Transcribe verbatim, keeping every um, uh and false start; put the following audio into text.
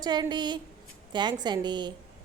చేయండి. Thanks అండి.